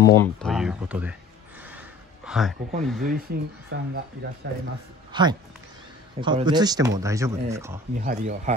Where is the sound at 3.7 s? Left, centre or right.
Right.